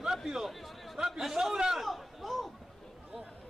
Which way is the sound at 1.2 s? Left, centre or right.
Centre.